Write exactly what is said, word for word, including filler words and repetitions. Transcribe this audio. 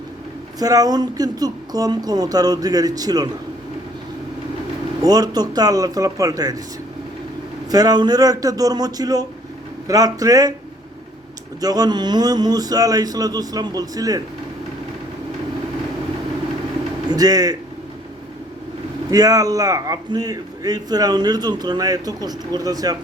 ফেরাউন কিন্তু কম ক্ষমতার অধিকারী ছিল না, ওর তক্তা আল্লাহ তাআলা পাল্টায় দিছে। ফেরাউনেরও একটা ধর্ম ছিল। রাত্রে যখন মুসা আলাইহিস সালাম বলছিলেন যে ইয়া আল্লাহ, আপনি এই ফেরাউনের যন্ত্রণা এত কষ্ট করতেছে।